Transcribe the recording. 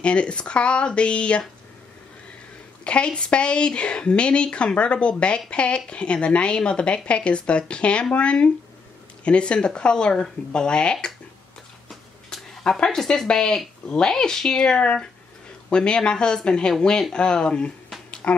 And it's called the Kate Spade Mini Convertible Backpack, and the name of the backpack is the Cameron, and it's in the color black. I purchased this bag last year when me and my husband had went on